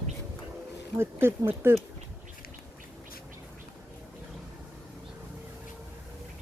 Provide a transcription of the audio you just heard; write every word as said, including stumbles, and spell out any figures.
มืดตึบมืดตึบ